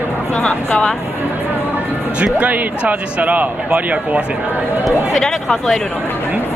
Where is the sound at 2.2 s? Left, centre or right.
Right.